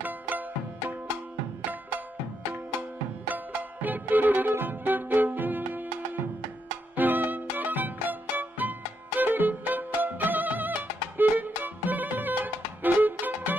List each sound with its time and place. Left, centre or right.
0.0 s music: right
3.3 s music: right
7.0 s music: right